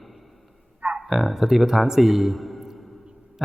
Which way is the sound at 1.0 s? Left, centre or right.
Centre.